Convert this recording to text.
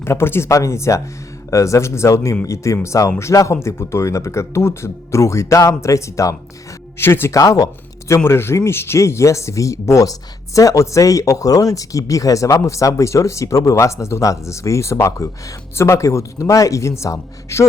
Прапорці спавняться завжди за одним і тим самим шляхом, типу той, наприклад, тут, другий там, третій там. Що цікаво, в цьому режимі ще є свій бос. Це оцей охоронець, який бігає за вами в Subway Surfers і пробує вас наздогнати за своєю собакою. Собаки його тут немає, і він сам. Що